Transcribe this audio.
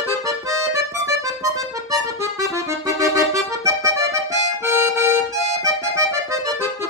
(no speech)